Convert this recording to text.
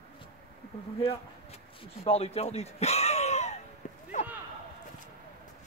Ja, dus die bal die telt niet.